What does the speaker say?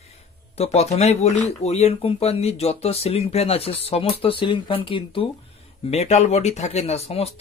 তো প্রথমেই বলি, ওরিয়েন্ট কোম্পানির যত সিলিং ফ্যান আছে সমস্ত সিলিং ফ্যান কিন্তু মেটাল বডি থাকে না, সমস্ত।